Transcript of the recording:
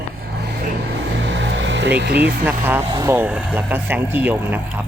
L'église นะครับ โบสถ์แล้วก็แซงกิยมนะครับ